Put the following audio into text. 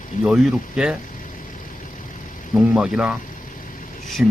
여유롭게 농막이나.